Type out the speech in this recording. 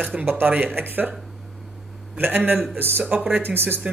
يستخدم بطارية أكثر، لأن ال operating system.